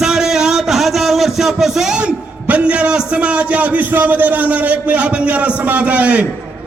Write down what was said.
8,500 वर्षापासून बंजारा समाज या विश्वामध्ये राहणारा एक हा बंजारा समाज आहे.